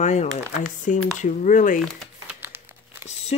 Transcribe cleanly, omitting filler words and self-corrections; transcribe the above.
Violet. I seem to really